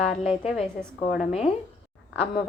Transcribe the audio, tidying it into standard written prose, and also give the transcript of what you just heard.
గారెలు అయితే వేసేసుకోవడమే. అమ్మ.